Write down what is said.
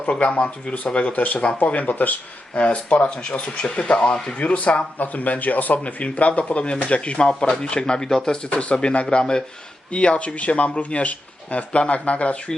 Programu antywirusowego to jeszcze Wam powiem, bo też spora część osób się pyta o antywirusa. O tym będzie osobny film. Prawdopodobnie będzie jakiś mały poradniczek na wideotesty, coś sobie nagramy. I ja oczywiście mam również w planach nagrać film.